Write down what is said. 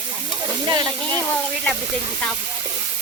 நீ உங்க வீட்டில் அப்படி செஞ்சு சாப்பிடு.